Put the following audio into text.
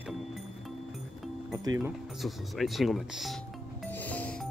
あっという間。そうそうそう。はい、信号待ち。